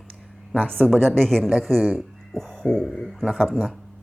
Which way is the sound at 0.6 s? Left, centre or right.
Left.